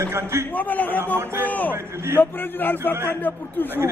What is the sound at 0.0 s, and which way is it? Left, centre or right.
Speech, right.